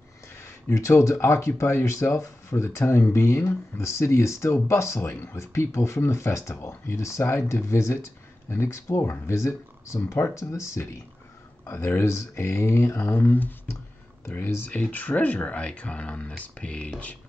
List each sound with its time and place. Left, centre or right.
0.3 s speech: left
14.7 s speech: left